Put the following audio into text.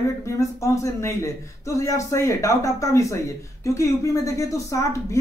BMS कौन से नहीं ले। तो यार सही है, डाउट आपका भी सही है, क्योंकि यूपी में देखिए तो 60